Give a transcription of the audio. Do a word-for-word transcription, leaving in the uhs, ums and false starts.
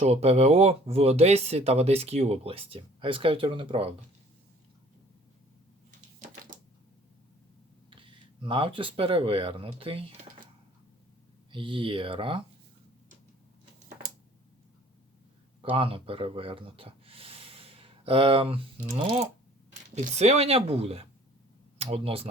П В О в Одесі та в Одеській області? Хай скажуть руни правду. Наутіс перевернутий. Єра. Кано перевернута. Ем, ну, підсилення буде. Однозначно.